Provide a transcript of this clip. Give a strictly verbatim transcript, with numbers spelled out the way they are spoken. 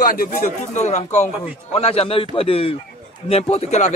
En début de toutes nos rencontres, on n'a jamais eu peur de n'importe quel adversaire.